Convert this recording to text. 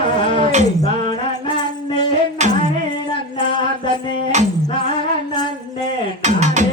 தானே நானே நன்னா தன்னே நானே நானே.